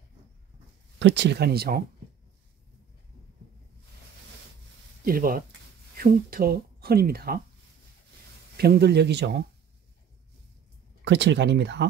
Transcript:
거칠간이죠. 1번 흉터헌입니다. 병들역이죠. 거칠간입니다.